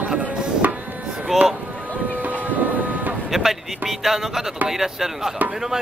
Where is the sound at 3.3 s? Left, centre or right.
Centre.